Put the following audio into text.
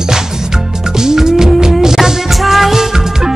जब छाई।